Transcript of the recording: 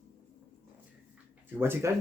Cikgu bacakan.